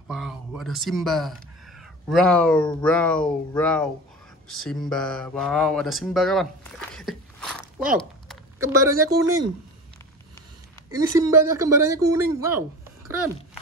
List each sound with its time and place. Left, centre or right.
0.1 s speech: centre
7.9 s a sound: centre
8.9 s speech: right
10.9 s speech: centre